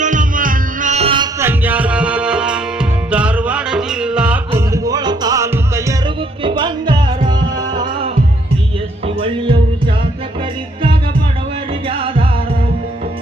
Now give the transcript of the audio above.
ನಮ್ಮ ಅಣ್ಣ ತಂಗ್ಯಾರ. ಧಾರವಾಡ ಜಿಲ್ಲಾ ಕುಂದಗೋಳ ತಾಲೂಕ ಯರಗುಪ್ಪಿ ಬಂಗಾರ. GS ಒಳ್ಳೆಯವರು ಶಾಸಕರಿದ್ದಾಗ ಬಡವರಿಗೆ ಆಧಾರ.